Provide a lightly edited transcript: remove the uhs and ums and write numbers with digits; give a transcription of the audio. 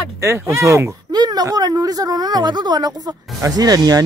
Onsongo. Nini nakuwa unaniuliza na unaona watoto wanakufa? Hasira ni ya.